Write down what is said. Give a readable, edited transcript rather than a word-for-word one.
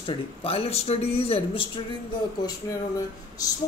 Study. Pilot study is administering the questionnaire on a small